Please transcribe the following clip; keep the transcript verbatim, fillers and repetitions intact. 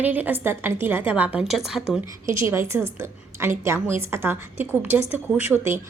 आलेले असतात आणि तिला त्या बाबांच्याच हातून हे जेवायचं असतं आणि त्यामुळेच आता ती खूप जास्त खुश होते.